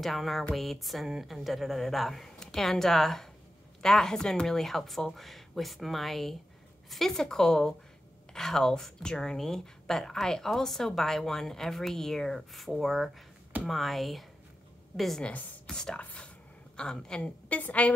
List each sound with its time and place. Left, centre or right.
0.0 s a woman's voice: centre
15.6 s speech: centre
16.0 s speech: left
16.7 s speech: centre
17.5 s a woman's voice: left